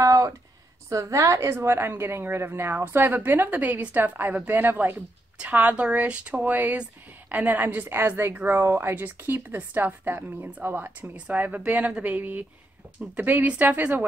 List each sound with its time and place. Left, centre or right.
0.0 s a sound: right
0.8 s a woman's voice: right
5.5 s speech: right
6.4 s a woman's voice: right
11.1 s a woman's voice: right